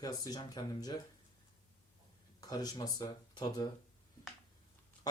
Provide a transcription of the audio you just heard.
Kıyaslayacağım kendimce. Karışması, tadı.